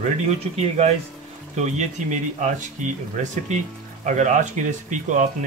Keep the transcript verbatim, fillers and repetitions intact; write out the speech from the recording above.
Ready हो चुकी है गाइस। तो ये थी मेरी आज की रेसिपी। अगर आज की रेसिपी को आपने।